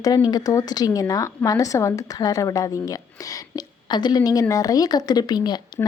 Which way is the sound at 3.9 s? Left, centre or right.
Left.